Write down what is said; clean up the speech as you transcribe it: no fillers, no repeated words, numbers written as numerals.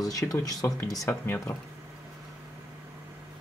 Защита от часов 50 метров.